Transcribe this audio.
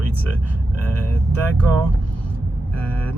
Okolicy tego.